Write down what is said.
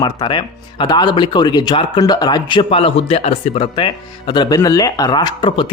ಮಾಡ್ತಾರೆ. ಅದಾದ ಬಳಿಕ ಅವರಿಗೆ ಜಾರ್ಖಂಡ್ ರಾಜ್ಯಪಾಲ ಹುದ್ದೆ ಅರಸಿ ಬರುತ್ತೆ. ಅದರ ಬೆನ್ನಲ್ಲೇ ರಾಷ್ಟ್ರಪತಿ.